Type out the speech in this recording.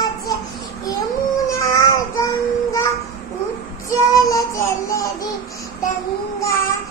Yamuna Ganga Uchchal जलधि Ganga.